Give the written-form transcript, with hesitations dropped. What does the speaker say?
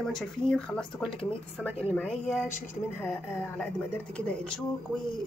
ما أنتم شايفين خلصت كل كمية السمك اللي معايا، شلت منها على قد ما قدرت كده الشوك.